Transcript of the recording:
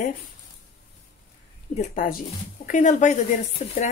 ديال الطاجين. وكاينه البيضة دايرة 6 دراهم.